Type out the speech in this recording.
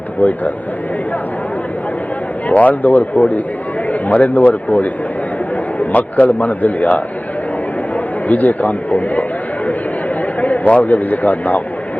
போயிட்டார். வாழ்ந்தவர் கோடி, மறைந்தவர் கோடி, மக்கள் மனதில் யார்? விஜயகாந்த் போன்றோர். வாழ்க விஜயகாந்த் நாம்.